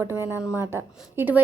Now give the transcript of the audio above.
అనమాట. ఇటువైపు.